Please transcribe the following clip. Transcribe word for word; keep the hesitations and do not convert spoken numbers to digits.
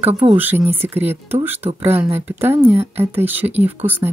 Кого уже не секрет то, что правильное питание – это еще и вкусное.